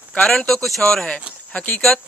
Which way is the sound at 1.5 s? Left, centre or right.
Left.